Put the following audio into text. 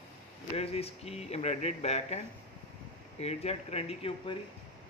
इसकी embroidered back है air jet करंडी के ऊपर ही।